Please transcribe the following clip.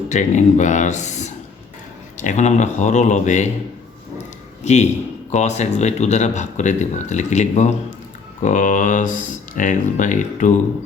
Tan inverse. এখন আমরা হর ও লবে কি cos x by two দ্বারা ভাগ করে দেব। তাহলে কি লিখব? Cos x by two.